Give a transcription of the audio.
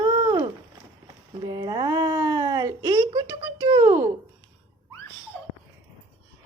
বেড়াল, এই কুটু কুটু।